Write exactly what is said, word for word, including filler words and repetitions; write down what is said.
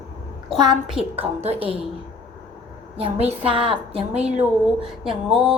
ความผิดของตัวเอง ยังไม่ทราบยังไม่รู้ยังโง่